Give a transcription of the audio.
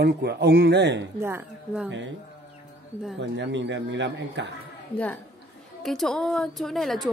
Con của ông đấy. Dạ, vâng. Đấy. Vâng. Còn nhà mình là mình làm em cả. Dạ. Cái chỗ chỗ này là chùa.